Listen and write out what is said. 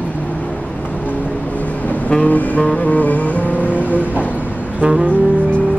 (no speech)